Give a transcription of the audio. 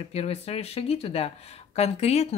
Первые шаги туда конкретно.